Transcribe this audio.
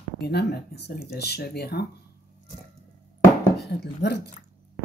هنا مع الإنسان يتعشى بها في هذا البرد.